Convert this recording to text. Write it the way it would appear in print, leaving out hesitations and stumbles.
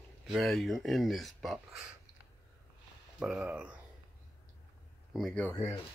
value in this box. But let me go ahead.